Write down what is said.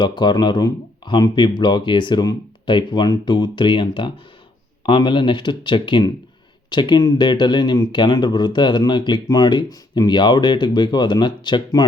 Corner room, Hampi block AC room type 1, 2, 3 ಅಂತ. ಆಮೇಲೆ next check in. Check in ಡೇಟಲ್ಲಿ ನಿಮ್ಮ calendar ಬರುತ್ತೆ. ಅದನ್ನು ಕ್ಲಿಕ್ ಮಾಡಿ ನಿಮ್ಗೆ ಯಾವ ಡೇಟಿಗೆ ಬೇಕೋ ಅದನ್ನು ಚೆಕ್ ಮಾಡಿ.